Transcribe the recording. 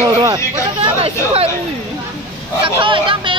我这个要买10块乌鱼，10块会当买。